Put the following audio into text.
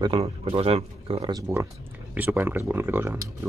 Поэтому продолжаем к разбору. Приступаем к разбору, не продолжаем.